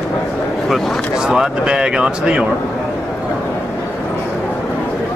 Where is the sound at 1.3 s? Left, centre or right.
Centre.